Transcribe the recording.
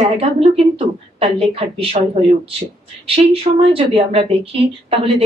জায়গাগুলো কিন্তু তার লেখার বিষয় হয়ে উঠছে। সেই সময় যদি আমরা দেখি তাহলে।